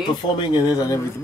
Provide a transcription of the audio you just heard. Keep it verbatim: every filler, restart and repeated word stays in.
Performing in it and everything.